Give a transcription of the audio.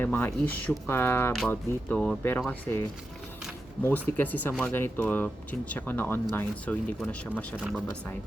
May mga issue ka about dito, pero kasi mostly kasi sa mga ganito, chin-check ko na online, so hindi ko na siya masyadong babasahin.